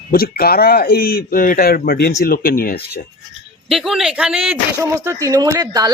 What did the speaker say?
বলছি কারা এই এটা ডিএমসির লোককে নিয়ে এসছে? দেখুন, এখানে যে সমস্ত তৃণমূলের দালাল।